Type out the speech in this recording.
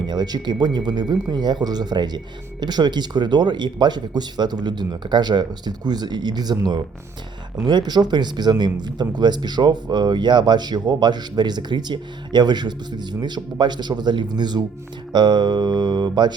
Але Чіка і Бонні, вони вимкнені, я ходжу за Фредді. Я пішов в якийсь коридор і побачив якусь фіолетову людину, яка каже: "Слідкуй, іди за мною". Ну, я пішов, в принципі, за ним. Він там кудись пішов, я бачу його, бачу, що двері закриті. Я вирішив спуститись вниз, щоб побачити, що взагалі внизу. Бачу.